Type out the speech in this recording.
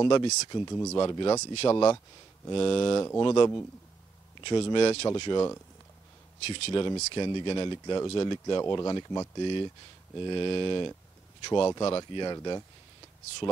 Onda bir sıkıntımız var biraz. İnşallah onu da bu çözmeye çalışıyor çiftçilerimiz kendi genellikle, özellikle organik maddeyi çoğaltarak yerde.